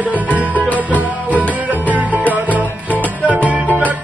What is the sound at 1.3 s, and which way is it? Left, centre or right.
Music, right.